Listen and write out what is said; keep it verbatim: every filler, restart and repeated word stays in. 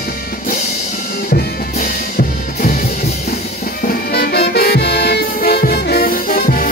(no speech)